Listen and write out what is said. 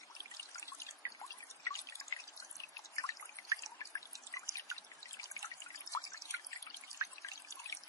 (no speech)